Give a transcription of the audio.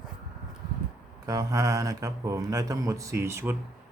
95 นะครับผมได้ทั้งหมด 4 ชุด